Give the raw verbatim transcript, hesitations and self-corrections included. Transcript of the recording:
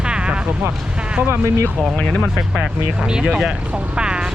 ค่ะ จากสมพอด ค่ะ เพราะว่าไม่มีของอย่างนี้มันแปลกๆมีขายเยอะแยะ ของป่า